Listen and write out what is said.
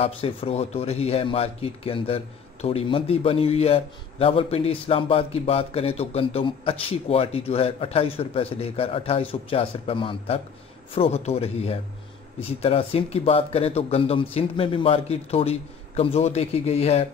से फ़रोख्त हो रही है। मार्केट के अंदर थोड़ी मंदी बनी हुई है। रावलपिंडी इस्लामाबाद की बात करें तो गंदम अच्छी क्वालिटी जो है 2800 रुपये से लेकर 2850 रुपये मान तक फ़रोख्त हो रही है। इसी तरह सिंध की बात करें तो गंदम सिंध में भी मार्केट थोड़ी कमज़ोर देखी गई है।